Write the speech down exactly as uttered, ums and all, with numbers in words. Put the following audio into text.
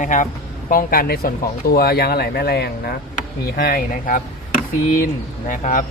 นะครับ ป้องกันในส่วนของตัวยางอะไหล่แม่แรงนะ มีให้นะครับ ซีลนะครับ